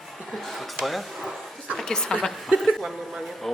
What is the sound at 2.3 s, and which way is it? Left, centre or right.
A woman's voice, centre.